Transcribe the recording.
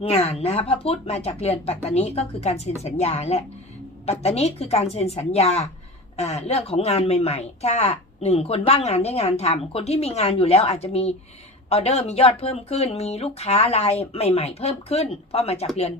งานนะคะพระพุธมาจากเรือนปัตตานีก็คือการเซ็นสัญญาและ ปัตตานีคือการเซ็นสัญญา เรื่องของงานใหม่ๆ ถ้าหนึ่งคนว่างงานได้งานทำคนที่มีงานอยู่แล้วอาจจะมี ออเดอร์มียอดเพิ่มขึ้น มีลูกค้ารายใหม่ ๆ เพิ่มขึ้น เพราะมาจากเรือน